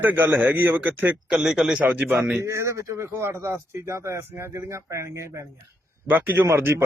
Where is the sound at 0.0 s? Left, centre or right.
Right.